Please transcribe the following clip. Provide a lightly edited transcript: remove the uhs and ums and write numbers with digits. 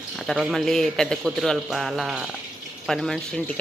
ఆ తర్వాత మళ్ళీ పెద్ద కూతురు వాళ్ళ పని మనిషి ఇంటికి.